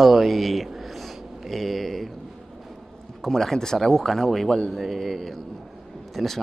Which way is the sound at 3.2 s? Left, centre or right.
Centre.